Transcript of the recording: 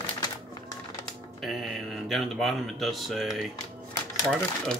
And down at the bottom it does say product of